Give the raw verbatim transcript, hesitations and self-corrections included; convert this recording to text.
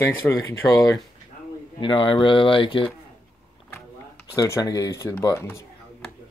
Thanks for the controller. You know, I really like it. Still trying to get used to the buttons.